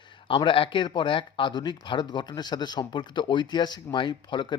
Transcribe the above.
আমরা একের পর এক আধুনিক ভারত গঠনের সাথে সম্পর্কিত ঐতিহাসিক মাইল ফলকের।